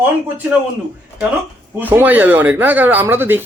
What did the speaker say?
On করছি না বন্ধু, কেন সময় যাবে অনেক না, কারণ আমরা তো দেখি।